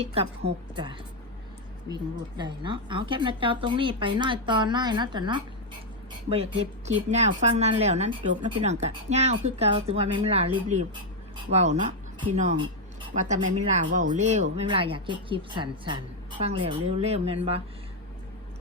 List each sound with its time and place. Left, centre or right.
0.0 s a woman's voice: right
2.4 s a woman's voice: centre